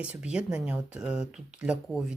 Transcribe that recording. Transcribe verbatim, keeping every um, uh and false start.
Об'єднання, от е, тут для кого.